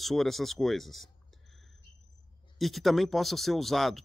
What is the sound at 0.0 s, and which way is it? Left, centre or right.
Speech, centre.